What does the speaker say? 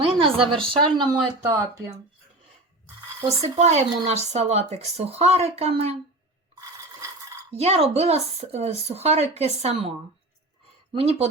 Ми на завершальному етапі. Посипаємо наш салатик сухариками. Я робила сухарики сама. Мені